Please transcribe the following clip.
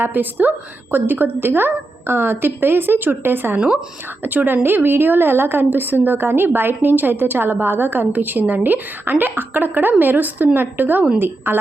Gap ఇస్తూ కొద్ది కొద్దిగా తిప్పేసి చుట్టేశాను. చూడండి, వీడియోలో ఎలా కనిపిస్తుందో కానీ బయట నుంచి అయితే చాలా బాగా కనిపించిందండి. అంటే అక్కడక్కడ మెరుస్తున్నట్టుగా ఉంది. అలా.